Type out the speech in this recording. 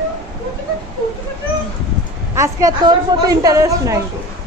আজকে আর তোর প্রতি ইন্টারেস্ট নাই।